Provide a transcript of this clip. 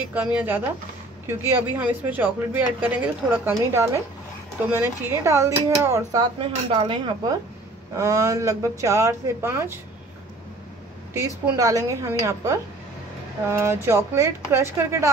कम या ज़्यादा, क्योंकि अभी हम इसमें चॉकलेट भी ऐड करेंगे तो थोड़ा कम ही डालें। तो मैंने चीनी डाल दी है और साथ में हम डालें यहाँ पर लगभग 4 से 5 टीस्पून डालेंगे हम यहाँ पर चॉकलेट क्रश करके डाल।